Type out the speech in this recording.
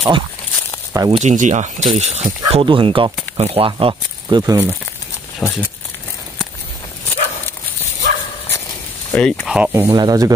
好，百无禁忌啊！这里很坡度很高，很滑啊，各位朋友们小心。哎，好，我们来到这个。